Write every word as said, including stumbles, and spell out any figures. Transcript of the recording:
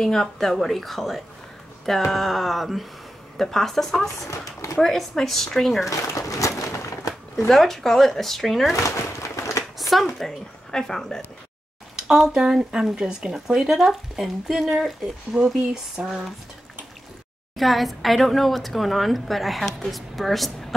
Up the, what do you call it? The, um, the pasta sauce. Where is my strainer? Is that what you call it? A strainer? Something. I found it. All done. I'm just gonna plate it up and dinner it will be served. Guys, I don't know what's going on, but I have this burst